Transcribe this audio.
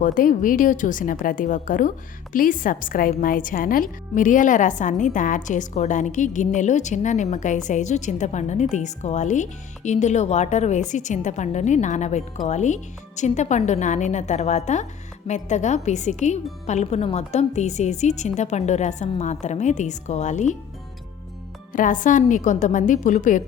పోతే వీడియో చూసిన ప్రతి ఒక్కరూ please subscribe my channel. మిరియాల రసాన్ని తయారు చేసుకోవడానికి గిన్నెలో చిన్న నిమ్మకాయ సైజు చింతపండుని తీసుకోవాలి. ఇందులో వాటర్ వేసి చింతపండుని నానబెట్టుకోవాలి. చింతపండు నానిన తర్వాత మెత్తగా పిసికి పలుపును మొత్తం తీసేసి చింతపండు రసం మాత్రమే తీసుకోవాలి. రసాన్ని కొంతమంది పులుపు